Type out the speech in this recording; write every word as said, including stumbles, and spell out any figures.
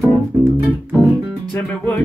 Tell me what.